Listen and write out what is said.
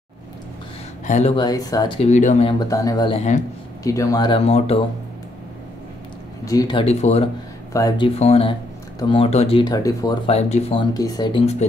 Hello guys, आज के video में हम बताने वाले हैं कि जो हमारा मोटो G34 5G phone है, तो मोटो G34 5G phone की सेटिंग्स पे।